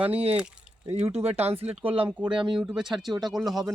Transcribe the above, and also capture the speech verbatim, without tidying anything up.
বানিয়ে ইউটিউবে ট্রান্সলেট করলাম, করে আমি ইউটিউবে ছাড়ছি, ওটা করলে হবে।